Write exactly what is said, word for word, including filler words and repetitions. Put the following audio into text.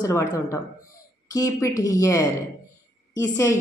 వాడుతూ ఉంటాం. Keep it here, ఇసే.